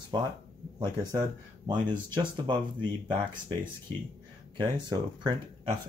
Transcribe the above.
Spot. Like I said, mine is just above the backspace key. Okay, so printfn.